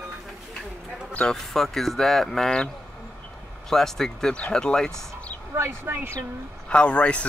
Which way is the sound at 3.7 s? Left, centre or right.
Centre.